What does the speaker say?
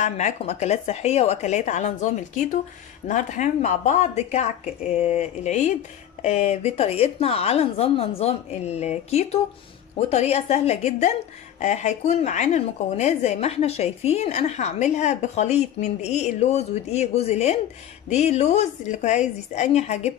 معاكم أكلات صحية واكلات على نظام الكيتو. النهارده هنعمل مع بعض كعك العيد بطريقتنا على نظامنا نظام الكيتو، وطريقه سهلة جدا. هيكون معانا المكونات زي ما إحنا شايفين. أنا هعملها بخليط من دقيق اللوز ودقيق جوز الهند. دقيق اللوز اللي عايز يسألني هجيب.